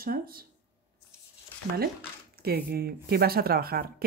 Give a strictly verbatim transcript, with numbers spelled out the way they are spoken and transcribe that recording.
Cosas, ¿vale? Que, que, que vas a trabajar.